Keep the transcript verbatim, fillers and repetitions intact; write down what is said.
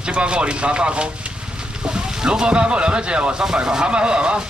这包五你三百块。萝卜糕个人要食无？三百块，蛤蟆好啊吗？